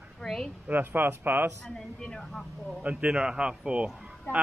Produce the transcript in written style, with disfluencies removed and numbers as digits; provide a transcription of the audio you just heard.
3. And that's fast pass. And then dinner at 4:30. And dinner at 4:30.